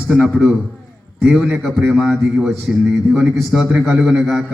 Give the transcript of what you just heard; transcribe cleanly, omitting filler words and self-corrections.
దేవుని యొక్క ప్రేమ దిగి వచ్చింది. దేవునికి స్తోత్రం కలుగును గాక.